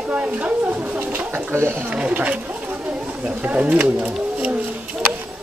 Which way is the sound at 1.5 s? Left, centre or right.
Right.